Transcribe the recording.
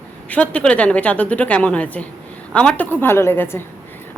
সত্যি করে জানাবে চাদর দুটো কেমন হয়েছে। আমার তো খুব ভালো লেগেছে।